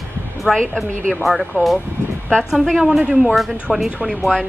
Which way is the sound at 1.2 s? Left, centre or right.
Centre.